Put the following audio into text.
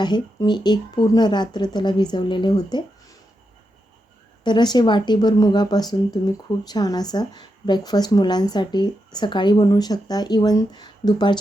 आहेत. मी एक पूर्ण रात्र त्याला भिजवलेले होते. तर असे वाटीभर मुगापासून तुम्ही खूप छान असा ब्रेकफास्ट मुलांसाठी सकाळी बनवू शकता, इवन दुपारच्या.